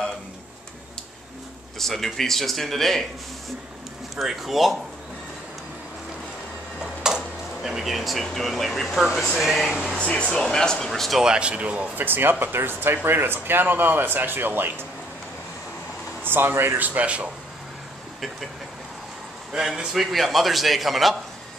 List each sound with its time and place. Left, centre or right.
1.8 s speech: centre
4.2 s speech: centre
6.8 s speech: centre
9.9 s speech: centre
10.9 s speech: centre
11.2 s speech: right
12.0 s speech: right
16.3 s speech: right
16.8 s speech: right
19.5 s speech: centre